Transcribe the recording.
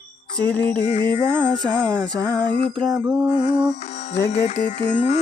షిరిడి వాస సాయి ప్రభు జగతికి.